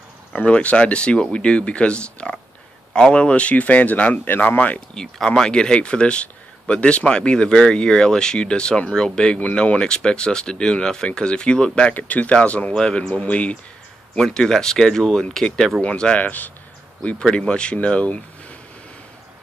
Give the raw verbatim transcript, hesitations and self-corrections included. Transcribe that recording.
I'm really excited to see what we do because all L S U fans, and I and I might you, I might get hate for this, but this might be the very year L S U does something real big when no one expects us to do nothing. 'Cause if you look back at two thousand eleven when we went through that schedule and kicked everyone's ass, we pretty much, you know,